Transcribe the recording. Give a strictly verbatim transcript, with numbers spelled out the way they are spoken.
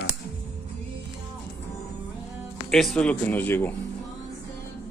Esto es lo que nos llegó.